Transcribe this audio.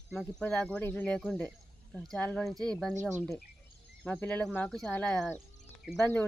మాకు ఇప్పటిదాకా కూడా ఇల్లు లేకుండే, చాలా రోజుల నుంచి ఇబ్బందిగా ఉండే. మా పిల్లలకు మాకు చాలా ఇబ్బంది.